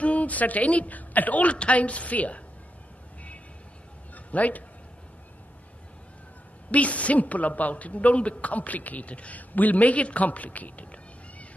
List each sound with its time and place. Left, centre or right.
0.0 s speech: left
4.1 s a sound: left
6.7 s speech: left
9.5 s speech: left